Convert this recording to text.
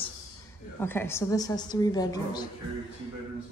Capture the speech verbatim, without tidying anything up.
Yeah. Okay, so this has three bedrooms. Carry two bedrooms.